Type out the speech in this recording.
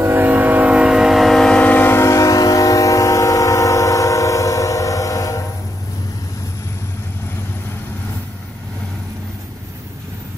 (no speech)